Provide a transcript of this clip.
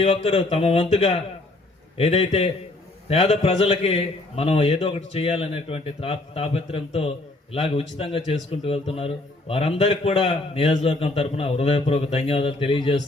ఒక్కరు తమ వంతుగా ఏదైతే పేద ప్రజలకి మనం ఏదో ఒకటి చేయాలనేటువంటి తాపత్రయంతో ఇలాగ ఉచితంగా చేసుకుంటూ వెళ్తున్నారు. వారందరికీ కూడా నియోజకవర్గం తరఫున హృదయపూర్వక ధన్యవాదాలు తెలియజేస్తూ.